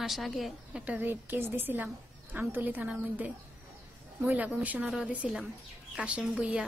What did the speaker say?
মাস আগে একটা rape case দিছিলাম আমতলী থানার মধ্যে, মহিলা কমিশনারও দিছিলাম, কাশেম ভুইয়া।